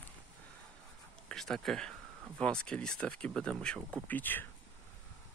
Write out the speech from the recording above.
Jakieś takie wąskie listewki będę musiał kupić.